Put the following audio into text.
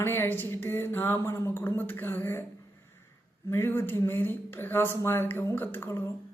நானே அழிச்சிக்கிட்டு நாம் நம்ம குடும்பத்துக்காக மெழுகுவர்த்தி மாரி பிரகாசமாக இருக்கவும் கற்றுக்கொள்கிறோம்.